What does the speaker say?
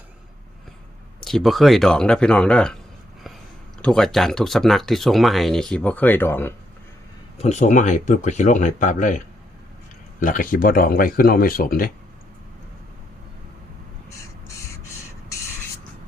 ขี้บ่เคยดองเด้อพี่น้องเด้อ ทุกอาจารย์ทุกสำนักที่ส่งมาให้นี่ขี้บ่เคยดอง เพิ่นส่งมาให้ปึ๊บก็ขี้ลงให้ปั๊บเลย แล้วก็ขี้บ่ดองไว้คือหน่อไม้ส้มเด้